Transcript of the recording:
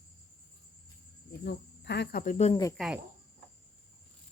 เดี๋ยวนกพาเขาไปเบิ่งไกลๆ